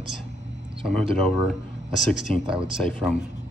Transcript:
So I moved it over a 16th, I would say, from